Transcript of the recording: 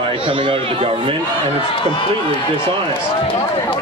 Coming out of the government, and it's completely dishonest.